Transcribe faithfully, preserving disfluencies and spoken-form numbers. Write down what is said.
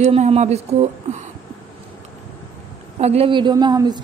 में हम अब इसको अगले वीडियो में हम इस।